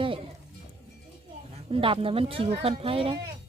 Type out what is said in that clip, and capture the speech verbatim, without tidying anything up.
มันดำแต่มันขิวควันไผ่นะ.